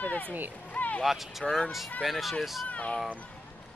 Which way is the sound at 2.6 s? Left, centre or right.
Left.